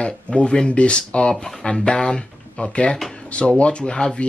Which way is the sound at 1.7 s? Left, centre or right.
Left.